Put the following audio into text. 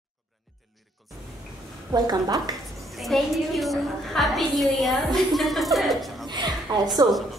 Welcome back. Thank you. Happy New Year. So.